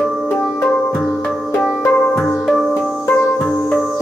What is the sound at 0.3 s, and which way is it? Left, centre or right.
Music, left.